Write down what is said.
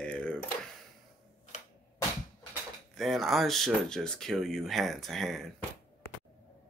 Then I should just kill you hand to hand.